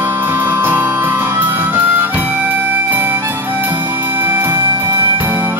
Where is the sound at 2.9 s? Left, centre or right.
Right.